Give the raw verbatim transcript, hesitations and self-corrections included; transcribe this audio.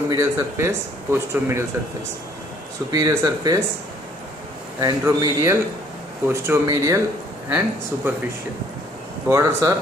Medial surface, posteromedial surface, superior surface, anteromedial, posteromedial and superficial. Borders are.